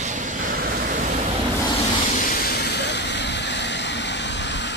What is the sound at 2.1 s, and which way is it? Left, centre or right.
Vehicle, left.